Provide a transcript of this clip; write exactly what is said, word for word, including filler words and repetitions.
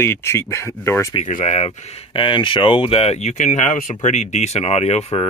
Cheap door speakers I have, and show that you can have some pretty decent audio for.